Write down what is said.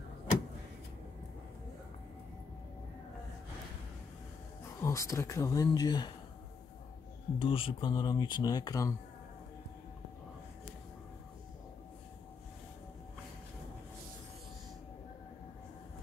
Ostre krawędzie, duży panoramiczny ekran.